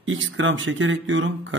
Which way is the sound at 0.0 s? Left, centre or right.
Right.